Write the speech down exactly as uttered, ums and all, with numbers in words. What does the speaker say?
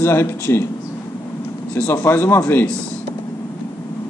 Repetir. Você só faz uma vez.